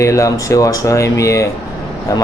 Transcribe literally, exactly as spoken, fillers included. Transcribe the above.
এলাম সে অসহায় মেয়ে।